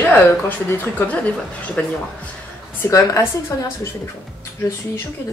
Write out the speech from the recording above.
Là, quand je fais des trucs comme ça, des fois, j'ai pas de miroir. C'est quand même assez extraordinaire ce que je fais des fois. Je suis choquée de.